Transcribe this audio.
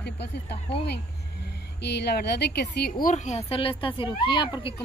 Sí, pues está joven. Y la verdad es que sí urge hacerle esta cirugía porque